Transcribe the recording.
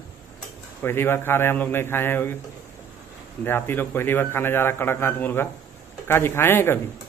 पहली बार खा रहे हैं हम लोग, नहीं खाए हैं। देहाती लोग पहली बार खाने जा रहा है कड़कनाथ मुर्गा। का जी खाए हैं कभी?